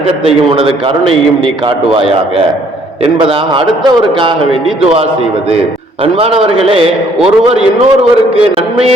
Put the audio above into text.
இரக்கத்தையும் உனது கருணையும் நீ காட்டுவாயாக என்பதாக அடுத்தவருக்காக வேண்டி துவா செய்வது. அன்பானவர்களே, ஒருவர் இன்னொருவருக்கு நன்மையை